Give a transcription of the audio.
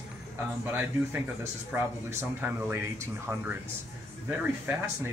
But I do think that this is probably sometime in the late 1800s. Very fascinating.